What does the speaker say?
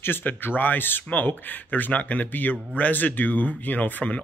Just a dry smoke. There's not going to be a residue, you know, from an